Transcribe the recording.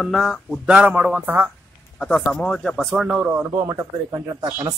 ಉದ್ಧಾರ ಮಾಡುವಂತಹ ಅಥವಾ ಸಮಾಜ ಬಸವಣ್ಣವರು ಅನುಭವ ಮಂಟಪದಲ್ಲಿ ಕಂಡಂತಹ ಕನಸು.